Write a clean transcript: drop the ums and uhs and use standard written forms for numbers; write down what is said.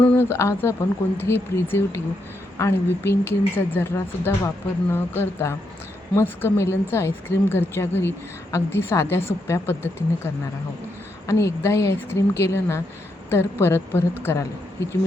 म्हणूनच आज आपण कोणतेही प्रिझर्वेटिव्ह आणि व्हिपिंग क्रीमचा जरासुद्धा वापर न करता मस्क मेलनचं आईस्क्रीम घरच्या घरी अगदी साध्या सोप्या पद्धतीने करणार आहोत. आणि एकदा हे आईस्क्रीम केलं ना तर परत परत कराल. हिची मी.